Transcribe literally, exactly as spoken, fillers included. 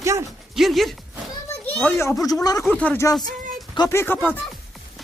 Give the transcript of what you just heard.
Gel gir gir. Ay, abur cuburları kurtaracağız. Evet. Kapıyı kapat.